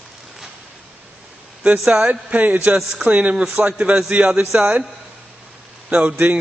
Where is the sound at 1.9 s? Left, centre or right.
Centre.